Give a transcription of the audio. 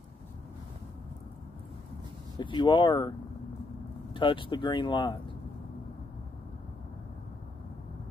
If you are, touch the green light.